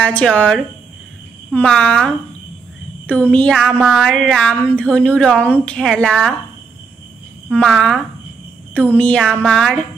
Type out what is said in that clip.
চরাচর। মা, তুমি আমার রামধনু রং খেলা। মা, তুমি আমার।